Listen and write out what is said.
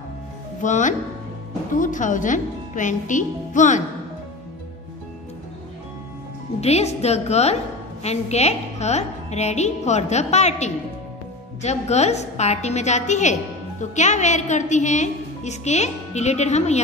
1 2021. Dress the girl and get her ready for the party. जब girls party में जाती है तो क्या वेयर करती हैं, इसके रिलेटेड हम।